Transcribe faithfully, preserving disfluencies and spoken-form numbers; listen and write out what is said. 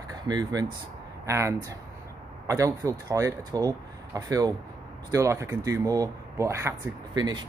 Movements, and I don't feel tired at all. I feel still like I can do more, but I had to finish.